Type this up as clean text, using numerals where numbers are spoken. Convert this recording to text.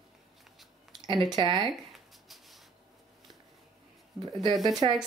And a tag. The tags